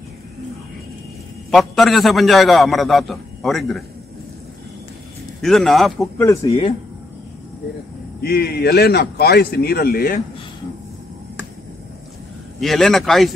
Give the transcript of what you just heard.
ಪತ್ತರ್ ಜೈಸೆ ಬನ್ ಜಾಯೇಗಾ ಹಮಾರಾ ದಾಂತ್. ಅವ್ರಿದ್ರೆ ಇದನ್ನ ಪುಕ್ಕಳಿಸಿ ಈ ಎಲೆನ ಕಾಯಿಸಿ ನೀರಲ್ಲಿ, ಈ ಎಲೆನ ಕಾಯಿಸಿ.